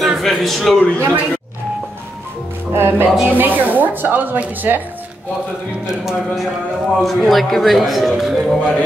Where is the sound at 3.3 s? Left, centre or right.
Right.